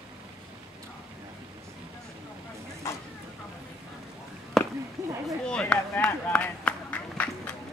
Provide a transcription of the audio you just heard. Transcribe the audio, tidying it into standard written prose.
Great at bat, Ryan.